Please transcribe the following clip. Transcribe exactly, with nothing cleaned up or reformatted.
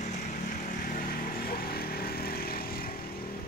(no speech)